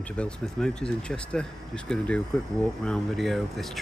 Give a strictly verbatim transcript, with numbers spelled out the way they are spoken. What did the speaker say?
To Bill Smith Motors in Chester. Just going to do a quick walk round video of this.